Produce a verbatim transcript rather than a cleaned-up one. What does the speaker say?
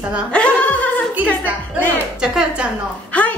たな。すっきりした。ね。じゃあかよちゃんの。はい。